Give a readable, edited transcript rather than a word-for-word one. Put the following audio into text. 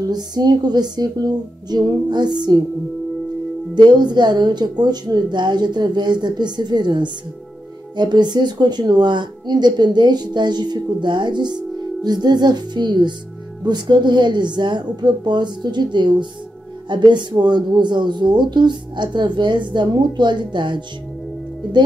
5, versículo de 1 a 5. Deus garante a continuidade através da perseverança. É preciso continuar independente das dificuldades, dos desafios, buscando realizar o propósito de Deus, abençoando uns aos outros através da mutualidade.